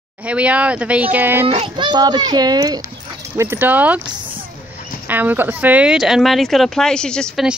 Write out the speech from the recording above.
Here we are at the vegan barbecue with the dogs, and we've got the food, and Maddie's got a plate. She's just finished.